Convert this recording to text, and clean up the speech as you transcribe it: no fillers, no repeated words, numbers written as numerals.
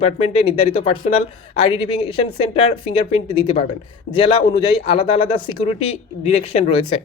ডিপার্টমেন্টে নির্ধারিত personal identification centre fingerprint দিতে পারবেন। জেলা অনুযায়ী আলাদা আলাদা সিকিউরিটি ডিরেকশন রয়েছে।